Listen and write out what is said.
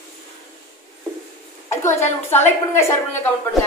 அதுக்கு channel select பண்ணுங்க, share பண்ணுங்க, கமெண்ட் பண்ணுங்க.